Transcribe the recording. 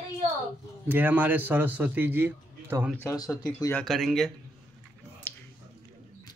ये हमारे सरस्वती जी, तो हम सरस्वती पूजा करेंगे।